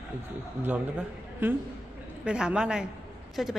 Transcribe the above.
อีกรอบได้ไหม หืมไปถามว่าอะไรช่วยจะไป